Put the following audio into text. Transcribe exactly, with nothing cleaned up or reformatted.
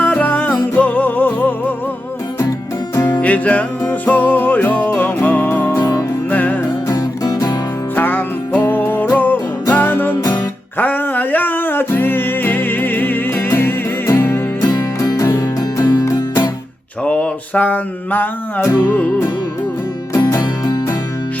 사랑도 이젠 소용없네. 삼포로 나는 가야지. 저 산마루.